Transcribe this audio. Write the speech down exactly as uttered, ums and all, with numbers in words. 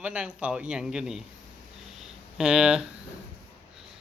มานั่งเฝ้าอีหยังอยู่นี่ เออ